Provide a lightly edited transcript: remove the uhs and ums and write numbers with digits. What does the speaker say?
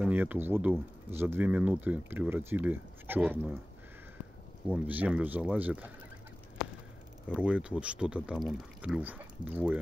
Они эту воду за 2 минуты превратили в черную. Вон в землю залазит, роет вот что-то там он, клюв двое.